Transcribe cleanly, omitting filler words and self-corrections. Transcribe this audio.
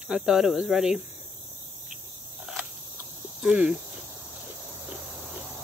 I thought it was ready.